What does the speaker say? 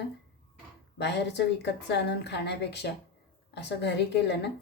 बाहेरचं विकतचं आणून खाण्यापेक्षा असं घरी केलं ना.